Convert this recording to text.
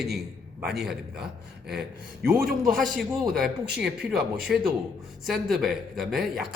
많이 해야 됩니다. 예, 요 정도 하시고 그다음에 복싱에 필요한 뭐 섀도우, 샌드백, 그다음에 약한.